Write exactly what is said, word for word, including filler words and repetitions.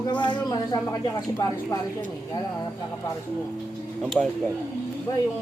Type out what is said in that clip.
Gawa ano, masasama ka dyan kasi pares-pares yan eh. Kaya lang, hanap kakapares mo. Ang pares pares. Diba yung